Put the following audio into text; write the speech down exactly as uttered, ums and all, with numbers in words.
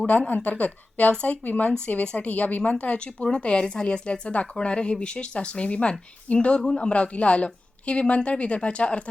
उडान अंतर्गत व्यावसायिक विमान सेवेसाठी या विमानतळाची पूर्ण तयारी झाली असल्याचं दाखवणारं हे विशेष चाचणी विमान इंदोरहून अमरावतीला आलं. हे विमानतळ विदर्भाच्या अर्थ.